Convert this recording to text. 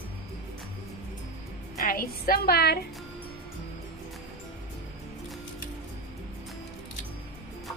आणि संभार.